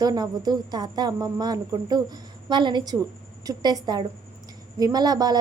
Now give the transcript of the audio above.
నవ్వుతూ తాత అమ్మమ్మ అనుకుంటూ వాళ్ళని చుట్టేస్తాడు. విమల బాల.